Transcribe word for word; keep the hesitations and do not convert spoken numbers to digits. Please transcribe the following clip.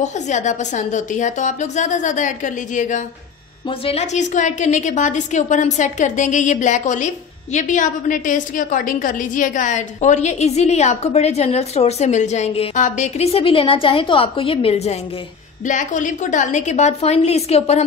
बहुत ज़्यादा पसंद होती है, तो आप लोग ज़्यादा ज़्यादा ऐड कर लीजिएगा। मोज़रेला चीज़ को ऐड करने के बाद इसके ऊपर हम सेट कर देंगे ये ब्लैक ऑलिव। ये भी आप अपने टेस्ट के अकॉर्डिंग कर लीजिएगा ऐड, और ये इजीली आपको बड़े जनरल स्टोर से मिल जाएंगे। आप बेकरी से भी लेना चाहें तो आपको ये मिल जाएंगे। ब्लैक ऑलिव को डालने के बाद फाइनली इसके ऊपर हम।